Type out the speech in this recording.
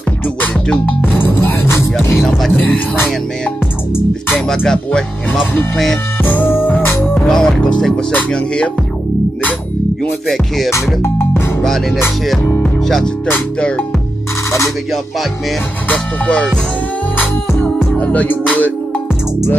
Do what it do. You know what I mean? I'm like a blue clan, man. This game I got, boy, and my blue plan. You know, I already gonna say what's up, young Hev, nigga. You and Fat Kev, nigga. Riding in that chair. Shots to 33rd. My nigga Young Mike, man. What's the word? I love you, Wood. Love.